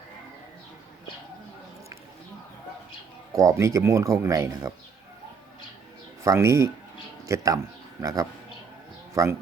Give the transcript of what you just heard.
กรอบนี้จะม้วนเข้าข้างในนะครับ ฝั่งนี้ จะต่ำนะครับ ฝั่ง